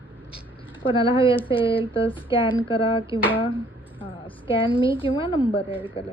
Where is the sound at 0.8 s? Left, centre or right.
Left.